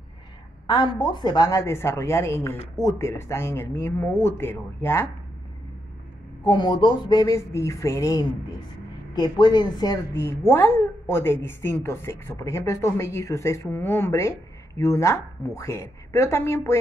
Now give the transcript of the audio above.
Ambos se van a desarrollar en el útero, están en el mismo útero, ¿ya? Como dos bebés diferentes, que pueden ser de igual o de distinto sexo. Por ejemplo, estos mellizos es un hombre y una mujer, pero también pueden